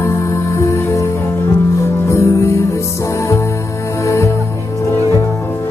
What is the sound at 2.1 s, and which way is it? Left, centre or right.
Music, left.